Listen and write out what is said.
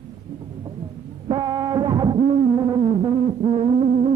طالعت من بيتي.